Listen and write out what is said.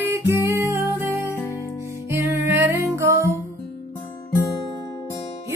Gilded in red and gold.